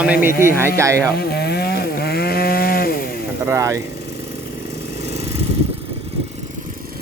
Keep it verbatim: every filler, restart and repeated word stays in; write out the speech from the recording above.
ไม่มีที่หายใจครับ อันตราย